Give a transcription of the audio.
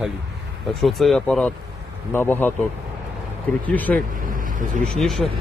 Так що цей апарат набагато крутіше, зручніше.